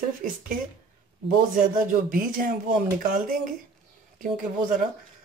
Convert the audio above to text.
सिर्फ इसके बहुत ज़्यादा जो बीज हैं वो हम निकाल देंगे, क्योंकि वो ज़रा।